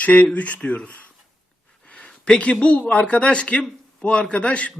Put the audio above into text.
Ç3 diyoruz. Peki bu arkadaş kim? Bu arkadaş